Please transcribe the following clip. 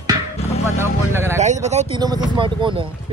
बताओ कौन लग रहा है? गाइस बताओ तीनों में से स्मार्ट कौन है?